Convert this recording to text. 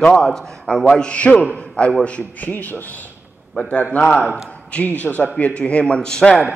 Gods, and why should I worship Jesus? But that night, Jesus appeared to him and said,